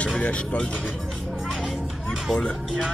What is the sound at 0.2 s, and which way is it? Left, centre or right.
Speech, left.